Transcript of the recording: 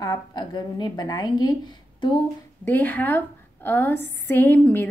आप अगर उन्हें बनाएंगे तो they have a same mirror.